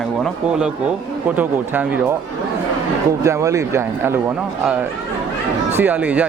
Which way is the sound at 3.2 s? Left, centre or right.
Centre.